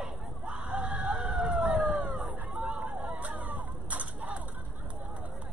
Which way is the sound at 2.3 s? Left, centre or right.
Right.